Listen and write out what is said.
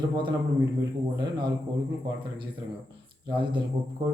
నిద్రపోతున్నప్పుడు మీరు మెలకువగా ఉండాలి. నాలుగు కొడుకులు కొడతాడు విచిత్రంగా. రాజు దానికి ఒప్పుకోడు.